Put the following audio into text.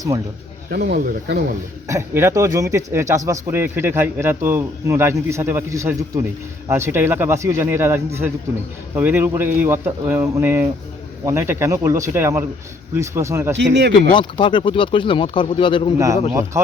মণ্ডল। কেন মারলো এরা? কেন মারলো? এরা তো জমিতে চাষবাস করে খেটে খায়, এরা তো কোনো রাজনীতির সাথে বা কিছুর সাথে যুক্ত নেই। আর সেটা এলাকাবাসীও জানে এরা রাজনীতির সাথে যুক্ত নেই। তবে এদের উপরে এই মানে অন্যায়টা কেন করলো সেটাই আমার পুলিশ প্রশাসনের কাছ থেকে। কি মদ খাওয়ার প্রতিবাদ করেছিল? মদ খাওয়ার প্রতিবাদ এরকম কিছু ব্যাপার না, মদ খাওয়ার।